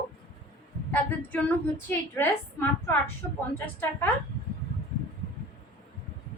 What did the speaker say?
তাদের জন্য হচ্ছে এই ড্রেস মাত্র 850 টাকা।